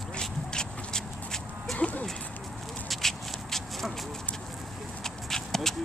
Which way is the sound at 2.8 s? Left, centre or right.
Centre.